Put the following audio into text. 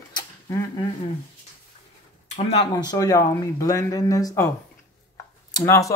I'm not going to show y'all me blending this. Oh, and also